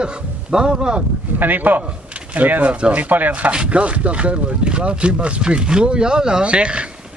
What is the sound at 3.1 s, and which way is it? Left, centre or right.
Speech, right.